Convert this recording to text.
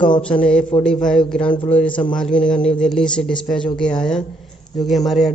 का ऑप्शन है A45 ground floor सब मालवीय नगर न्यू दिल्ली से डिस्पैच होके आया, जो कि हमारे।